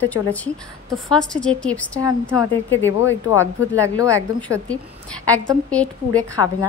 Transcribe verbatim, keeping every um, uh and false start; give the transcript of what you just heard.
চলেছি। তো ফার্স্ট যে টিপসটা আমি তোমাদেরকে দেবো, একটু অদ্ভুত লাগলেও একদম সত্যি, একদম পেট পুড়ে খাবে না।